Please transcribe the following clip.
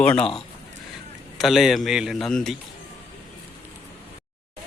ಶಿವನ ತಲೆಯ ಮೇಲೆ ನಂದಿ.